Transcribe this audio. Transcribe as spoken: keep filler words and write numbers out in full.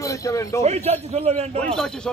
உரைக்க வேண்டும், பொய் சாட்சி சொல்ல வேண்டும். பொய் சாட்சி.